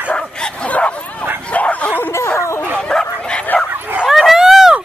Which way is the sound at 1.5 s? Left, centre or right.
Left.